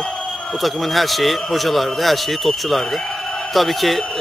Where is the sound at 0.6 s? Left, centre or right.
Centre.